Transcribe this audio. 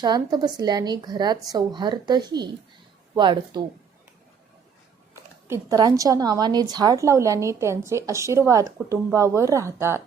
शांत बसल्याने घरात सौहार्दही वाढतो. पितरांच्या नावाने झाड लावल्याने त्यांचे आशीर्वाद कुटुंबावर राहतात.